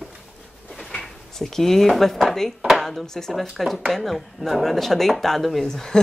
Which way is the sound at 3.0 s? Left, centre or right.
Centre.